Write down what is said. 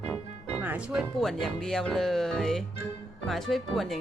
หมาช่วยป่วนอย่างเดียวเลย หมาช่วยป่วนอย่าง